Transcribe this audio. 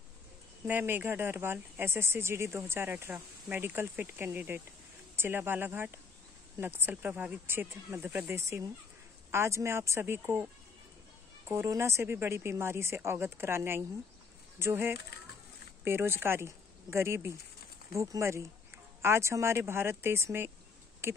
मैं Megha Daharwal, SSC GD 2018 medical fit candidate, जिला बालाघाट, नक्सल प्रभावित क्षेत्र, मध्य प्रदेश से हूँ। आज मैं आप सभी को कोरोना से भी बड़ी बीमारी से अवगत कराने आई हूँ, जो है बेरोजगारी, गरीबी, भूखमरी। आज हमारे भारत देश में।